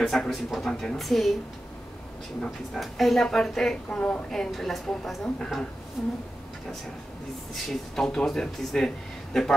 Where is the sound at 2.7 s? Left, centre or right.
Centre.